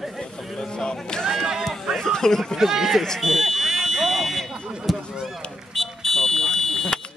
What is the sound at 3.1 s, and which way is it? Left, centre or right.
Smoke detector, centre.